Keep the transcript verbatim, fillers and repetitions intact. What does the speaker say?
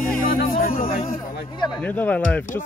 Ne dávaj live, čo?